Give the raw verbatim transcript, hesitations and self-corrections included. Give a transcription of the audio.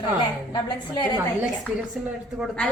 അല്ലേ? Double XL വരെ. നല്ല എക്സ്പീരിയൻസ് എടുത്ത് കൊടുത്താൽ.